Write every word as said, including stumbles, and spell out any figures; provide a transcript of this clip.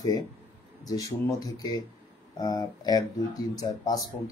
যে শূন্য থেকে এক দুই তিন চার পাঁচ পর্যন্ত।